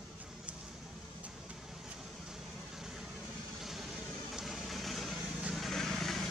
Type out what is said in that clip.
(no speech)